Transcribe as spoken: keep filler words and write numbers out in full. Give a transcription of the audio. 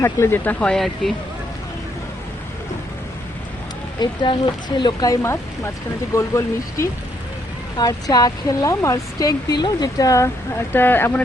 থাকলে যেটা হয় আর কি। এটা হচ্ছে লোকাই মাছ, মাঝখানে যে গোল গোল মিষ্টি। আর চা খেলাম আর স্টেক দিল, যেটা একটা এমন।